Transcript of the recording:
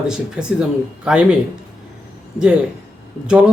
বাংলাদেশের ফ্যাসিজম কায়েমের যে জ্বলন্ত।